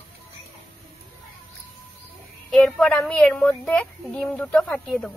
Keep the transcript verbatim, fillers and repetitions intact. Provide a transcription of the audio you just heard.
এরপর আমি এর মধ্যে ডিম দুটো ফাটিয়ে দেবো।